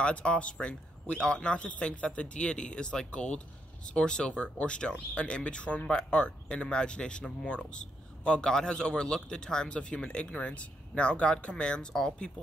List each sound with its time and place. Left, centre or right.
0.0 s a man's voice: left